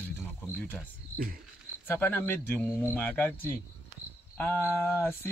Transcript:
Macomputers. Sapana madam mumwe akati.